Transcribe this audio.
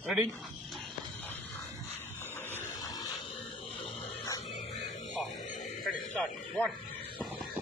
Ready? Ready, start. 1.